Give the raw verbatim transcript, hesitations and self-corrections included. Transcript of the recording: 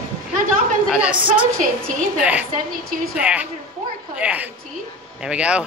Now dolphins, they have cone-shaped teeth. They have seventy-two to a hundred four cone-shaped teeth. There we go.